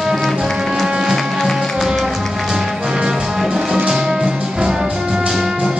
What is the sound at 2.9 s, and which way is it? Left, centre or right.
Music, centre.